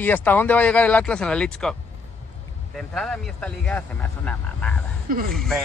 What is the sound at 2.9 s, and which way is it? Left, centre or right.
Speech, centre.